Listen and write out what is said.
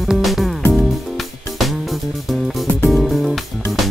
(no speech)